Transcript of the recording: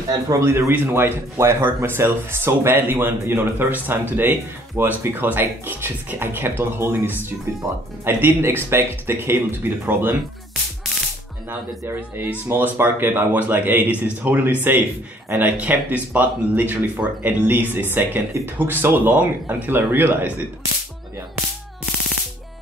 And probably the reason why I hurt myself so badly when, you know, the first time today was because I kept on holding this stupid button. I didn't expect the cable to be the problem. And now that there is a smaller spark gap, I was like, hey, this is totally safe. And I kept this button literally for at least a second. It took so long until I realized it. But yeah.